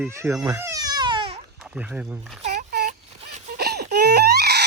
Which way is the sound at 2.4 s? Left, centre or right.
Right.